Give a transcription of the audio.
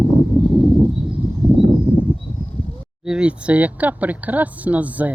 Дивіться, яка прекрасна зелень.